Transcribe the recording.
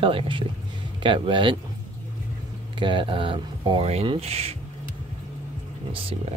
Color actually. Got red. Got orange. Let me see what